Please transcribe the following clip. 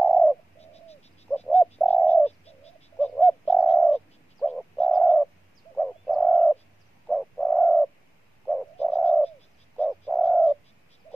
(no speech)